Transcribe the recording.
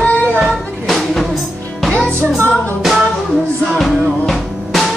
Get some on the Bible in Zion.